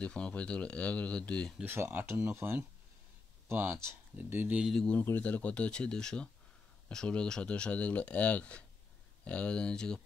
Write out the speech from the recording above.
2 15 25 1 রেখে 2, 258.5। 2 দিয়ে যদি গুণ করি তাহলে কত হচ্ছে? 216 17 7 এগুলো 1, 1 নিচে।